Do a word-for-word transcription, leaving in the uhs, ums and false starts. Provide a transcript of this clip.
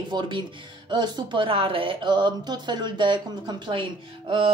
Vorbind, uh, supărare, uh, tot felul de, cum complain, uh,